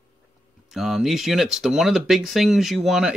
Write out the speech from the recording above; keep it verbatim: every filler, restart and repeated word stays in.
Um, these units, the one of the big things you wanna,